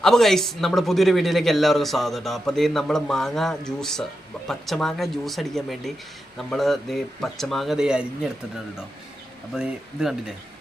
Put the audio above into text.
അപ്പോൾ ഗൈസ്, നമ്മുടെ പുതിയൊരു വീഡിയോയിലേക്ക് എല്ലാവർക്കും സ്വാഗതം കേട്ടോ. അപ്പോൾ ദേ നമ്മൾ മാങ്ങ ജ്യൂസ്, പച്ചമാങ്ങ ജ്യൂസ് അടിക്കാൻ വേണ്ടി നമ്മൾ ദേ പച്ചമാങ്ങ ദേ അരിഞ്ഞെടുത്തിട്ടുണ്ട് കേട്ടോ. അപ്പോൾ ദേ ഇത് കണ്ടില്ലേ?